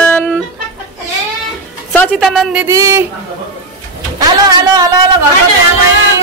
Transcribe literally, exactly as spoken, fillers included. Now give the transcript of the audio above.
सचितानन्द दिदी, hello hello hello hello, घरपति आमै।